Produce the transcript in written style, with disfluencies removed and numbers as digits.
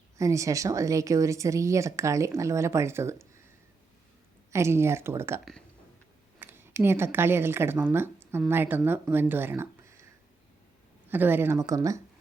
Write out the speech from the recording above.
അതിനുശേഷം അതിലേക്ക് ഒരു ചെറിയ തക്കാളി നല്ലപോലെ പഴുത്തത് അരിഞ്ഞ് ചേർത്ത് കൊടുക്കാം. ഇനി ആ തക്കാളി അതിൽ കിടന്നൊന്ന് നന്നായിട്ടൊന്ന് വെന്ത് വരണം. അതുവരെ നമുക്കൊന്ന്